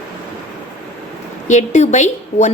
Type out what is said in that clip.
8/9.